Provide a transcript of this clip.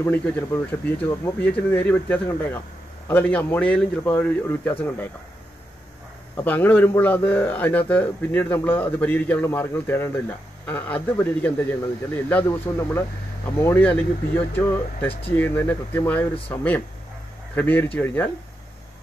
മണിക്കോ ചിലപ്പോൾ പക്ഷേ pH നോക്കുമ്പോൾ pHന് നേരിയ വ്യത്യാസം കണ്ടേക്കാം. അതല്ലെങ്കിൽ അമോണിയയിലും ചിലപ്പോൾ ഒരു വ്യത്യാസം കണ്ടേക്കാം. അപ്പോൾ അങ്ങനെ വരുമ്പോൾ അത് അതിനകത്ത് പിന്നീട് നമ്മൾ അത് പരിഹരിക്കാനുള്ള മാർഗ്ഗങ്ങൾ തേടേണ്ടതില്ല. അത് പരിഹരിക്കാൻ എന്താ ചെയ്യേണ്ടതെന്ന് വെച്ചാൽ എല്ലാ ദിവസവും നമ്മൾ അമോണിയ അല്ലെങ്കിൽ pH test ചെയ്യുന്നതിന് കൃത്യമായ ഒരു സമയം ക്രമീകരിച്ച് കഴിഞ്ഞാൽ.